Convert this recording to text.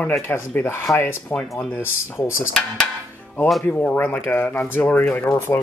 Deck has to be the highest point on this whole system. A lot of people will run like an auxiliary, like overflow